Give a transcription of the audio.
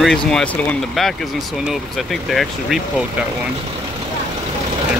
The reason why I said the one in the back isn't so new because I think they actually repoed that one and